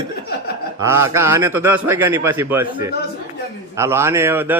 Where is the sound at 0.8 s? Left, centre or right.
Centre.